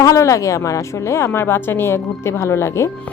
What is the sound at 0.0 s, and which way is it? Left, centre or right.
A woman's voice, left.